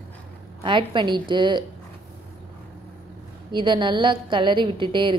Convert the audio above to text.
Add பண்ணிவிட்டு இதை நல்லா கிளறி விட்டுட்டே.